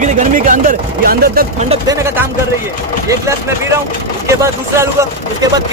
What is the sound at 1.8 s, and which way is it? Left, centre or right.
A man's voice, centre.